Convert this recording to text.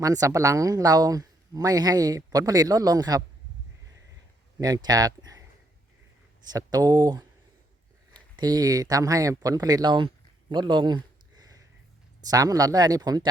มันสำปะหลังเราไม่ให้ผลผลิตลดลงครับ เนื่องจาก ศัตรู ที่ทำให้ผลผลิตเราลดลง3อันดับแรกนี่ผมจะ